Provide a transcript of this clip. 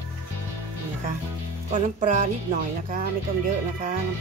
นี่นะคะ ก็น้ำปลานิดหน่อยนะคะ ไม่ต้องเยอะนะคะ